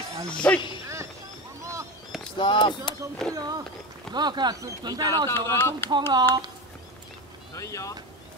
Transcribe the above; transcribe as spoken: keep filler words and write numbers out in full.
Stop. Look，准准备漏球了，冲冲了哦。可以哦。